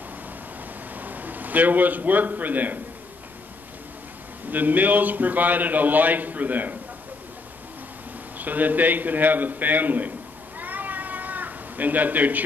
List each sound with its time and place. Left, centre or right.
0.9 s a man's voice: right
4.5 s a man's voice: right
8.4 s a man's voice: right
10.6 s cat: right